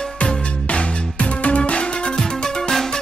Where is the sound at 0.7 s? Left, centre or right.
Left.